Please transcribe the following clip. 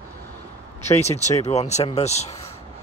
Treated 2x1 timbers.